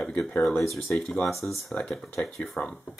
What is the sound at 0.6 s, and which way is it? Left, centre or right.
Speech, centre.